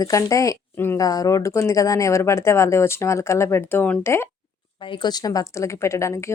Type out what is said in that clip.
ఎందుకంటే ఇంకా రోడ్డుకు ఉంది కదా అని ఎవరు పడితే వాళ్ళు వచ్చిన వాళ్ళకల్లా పెడుతూ ఉంటే పైకి వచ్చిన భక్తులకి పెట్టడానికి.